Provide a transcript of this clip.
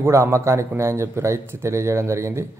కూడా అమ్మకానికి ఉన్నాయని చెప్పి రైతు తెలియజేయడం జరిగింది.